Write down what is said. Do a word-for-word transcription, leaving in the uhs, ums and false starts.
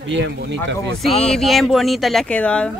Bien bonita, sí, bien bonita le ha quedado.